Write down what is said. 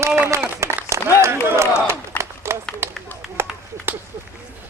Слава нації! Смерть ворогам!